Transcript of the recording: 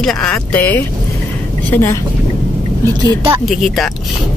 Sila ate. Sana? Hindi kita. Hindi kita.